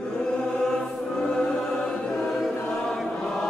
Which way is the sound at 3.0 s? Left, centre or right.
Centre.